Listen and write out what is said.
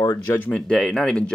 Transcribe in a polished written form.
Judgment Day. Not even